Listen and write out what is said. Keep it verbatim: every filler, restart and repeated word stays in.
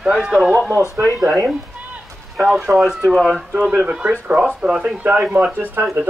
Dave's got a lot more speed than him. Carl tries to uh, do a bit of a crisscross, but I think Dave might just take the